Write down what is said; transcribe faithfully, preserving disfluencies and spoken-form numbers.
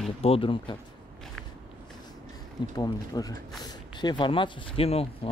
Или Бодрум как-то. Не помню тоже. Всю информацию скину.